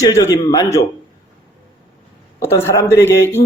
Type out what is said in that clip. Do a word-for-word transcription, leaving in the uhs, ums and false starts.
물질적인 만족, 어떤 사람들에게.